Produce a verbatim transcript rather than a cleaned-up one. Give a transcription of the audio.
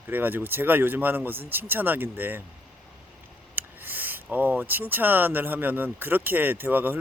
그래가지고 제가 요즘 하는 것은 칭찬하기인데, 어, 칭찬을 하면은 그렇게 대화가